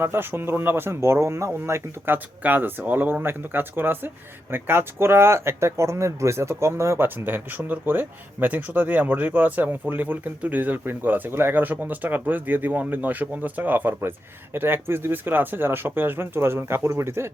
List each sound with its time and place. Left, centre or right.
0.0 s speech: right